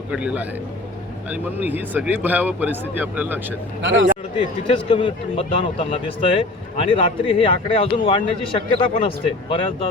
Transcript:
पकडलेला आहे आणि म्हणून ही सगळी भयावह परिस्थिती आपल्याला लक्षात येते. तिथेच कमी मतदान होताना दिसतंय आणि रात्री हे आकडे अजून वाढण्याची शक्यता पण असते बऱ्याचदा.